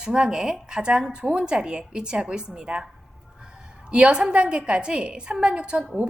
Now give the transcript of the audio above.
중앙에 가장 좋은 자리에 위치하고 있습니다. 이어 3단계까지 36,500.